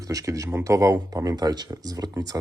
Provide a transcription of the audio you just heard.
Ktoś kiedyś montował, pamiętajcie, zwrotnica.